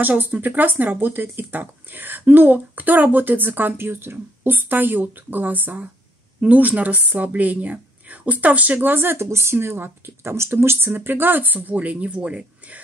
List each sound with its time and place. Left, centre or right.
0.0 s speech: right
8.9 s speech: right
9.2 s speech: right
10.9 s speech: right